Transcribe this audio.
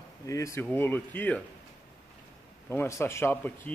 Esse rolo aqui, ó. Então essa chapa aqui.